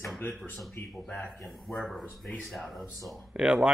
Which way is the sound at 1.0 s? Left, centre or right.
Centre.